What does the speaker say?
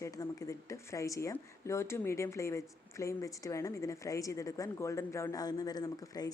ആയിട്ട് നമുക്കിതിട്ട് ഫ്രൈ ചെയ്യാം. Law to medium flame വെച്ചിട്ട് വേണം ഇതിനെ ഫ്രൈ ചെയ്തെടുക്കാൻ. ഗോൾഡൻ ബ്രൗൺ ആകുന്ന വരെ നമുക്ക് ഫ്രൈ.